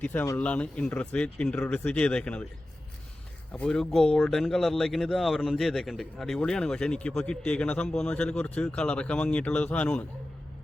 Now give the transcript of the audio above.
87-ലാണ് introduce ചെയ്തേക്കണത്. അപ്പോൾ ഒരു golden കളറിലേക്കാണ് ഇത് ആവരണം ചെയ്തേക്കുന്നുണ്ട്. അടിപൊളിയാണ്. പക്ഷേ എനിക്കിപ്പോൾ കിട്ടിയേക്കണ സംഭവം എന്ന് വെച്ചാൽ കുറച്ച് കളറൊക്കെ മങ്ങിയിട്ടുള്ള സാധനമാണ്.